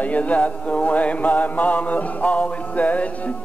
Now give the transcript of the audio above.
You that's the way my mama always said it should.